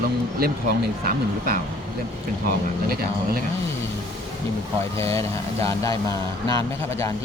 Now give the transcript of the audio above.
ลงเล่มทองใน30,000หรือเปล่าเล่มเป็นทองอ่ะเล็กๆอ่ะของเล็กๆอ่ะ นี่เป็นพลอยแท้นะฮะอาจารย์ได้มานานไหมครับอาจารย์?